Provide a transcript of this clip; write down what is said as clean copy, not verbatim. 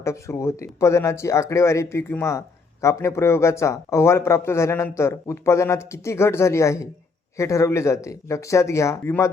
सुरू होते. उत्पादनाची आकडेवारी पीक विमा कापणी प्रयोगाचा अहवाल प्राप्त झाल्यानंतर उत्पादनात किती घट झाली आहे हे ठरवले जाते. लक्षात घ्या, विमा.